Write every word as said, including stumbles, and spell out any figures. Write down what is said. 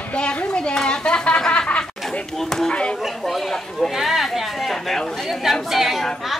แดกหรือไม่แดก จ้าจ้า จำแดง.